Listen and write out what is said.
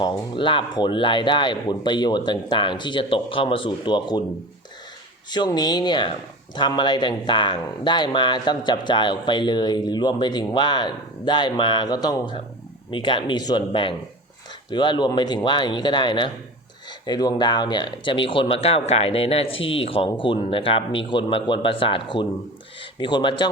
ของลาภผลรายได้ผลประโยชน์ต่างๆ ที่จะตกเข้ามาสู่ตัวคุณ ช่วงนี้เนี่ยทำอะไรต่างๆ ได้มาต้องจับจ่ายออกไปเลย หรือรวมไปถึงว่าได้มาก็ต้อง มีการมีส่วนแบ่ง หรือว่ารวมไปถึงว่าอย่างนี้ก็ได้นะ ในดวงดาวเนี่ยจะมีคนมาก้าวก่ายในหน้าที่ของคุณนะครับ มีคนมากวนประสาทคุณ มีคนมาจ้อง